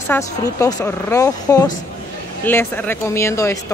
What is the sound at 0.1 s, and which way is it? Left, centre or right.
Speech, centre.